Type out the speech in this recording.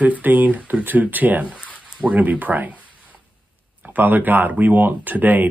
15 through 2:10. We're going to be praying. Father God, we want today